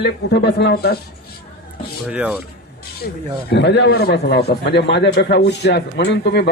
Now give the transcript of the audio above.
कुठं बसला होतास? ध्वजावर. ध्वजावर बसला होतास, म्हणजे माझ्यापेक्षा उच्च आहेस म्हणून तुम्ही.